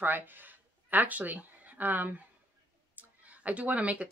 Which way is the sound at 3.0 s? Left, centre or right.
Right.